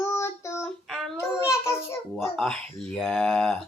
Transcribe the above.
ওয়া আহইয়া।